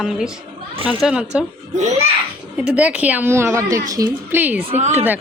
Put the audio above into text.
তানভীর, নাচো নাচো, একটু দেখি আম্মু, আবার দেখি প্লিজ, একটু দেখ।